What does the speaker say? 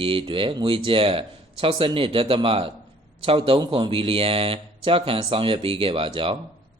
ရေးအတွက်ငွေကျပ်62.63ခွန်ဘီလီယံကျခံဆောင်ရွက်ပေးခဲ့ပါကြောင်း။